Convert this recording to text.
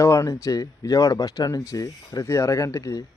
Vijayawada bus stand నుంచి ప్రతి అరగంటకి.